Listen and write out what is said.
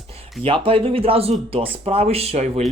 Я перейду відразу до справи, що й ви.